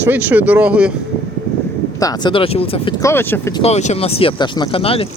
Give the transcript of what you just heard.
Швидшою дорогою. Так, це, до речі, вулиця Федьковича. Федьковича в нас є теж на каналі.